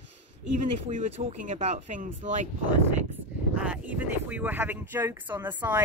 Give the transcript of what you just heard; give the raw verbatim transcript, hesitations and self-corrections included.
Even if we were talking about things like politics, uh, even if we were having jokes on the side.